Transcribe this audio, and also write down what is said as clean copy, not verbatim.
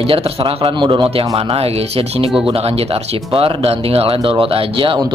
Terserah kalian mau download yang mana ya guys ya. Di sini gue gunakan ZArchiver dan tinggal kalian download aja. Untuk